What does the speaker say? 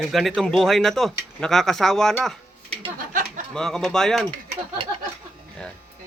Yung ganitong buhay na to, nakakasawa na. Mga kababayan. Ayan.